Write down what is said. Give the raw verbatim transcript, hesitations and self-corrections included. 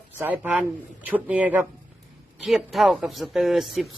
สายพานชุดนี้ครับ เทียบเท่ากับสเตอร์